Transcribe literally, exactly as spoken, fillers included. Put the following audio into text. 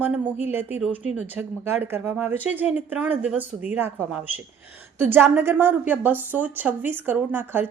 મન મોહી લેતી રોશનીનો ઝગમગાટ કરવામાં આવ્યો છે, જેને ત્રણ દિવસ સુધી રાખવામાં આવશે. તો જામનગરમાં રૂપિયા બસો છવ્વીસ કરોડના ખર્ચ.